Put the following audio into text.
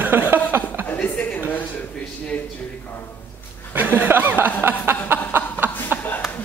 At least I can learn to appreciate Judy Garland.